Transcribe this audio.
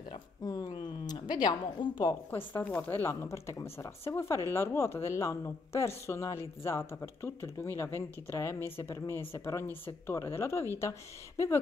Vediamo un po' questa ruota dell'anno per te come sarà. Se vuoi fare la ruota dell'anno personalizzata per tutto il 2023, mese per mese, per ogni settore della tua vita, mi puoi